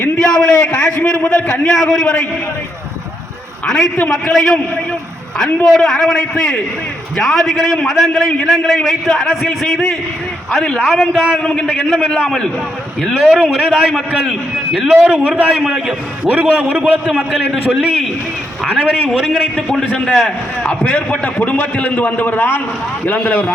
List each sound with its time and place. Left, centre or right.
0.2 s a sound: centre
1.3 s a man's voice: centre
4.1 s a man's voice: centre
5.6 s a man's voice: centre
11.7 s a man's voice: centre; by 23.5 s left